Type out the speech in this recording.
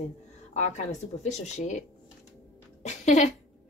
And all kind of superficial shit.